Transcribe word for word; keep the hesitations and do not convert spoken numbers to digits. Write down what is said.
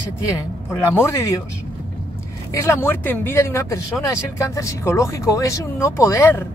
Se tienen, por el amor de Dios. Es la muerte en vida de una persona, es el cáncer psicológico, es un no poder.